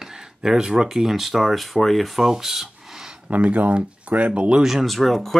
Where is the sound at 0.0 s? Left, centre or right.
Centre.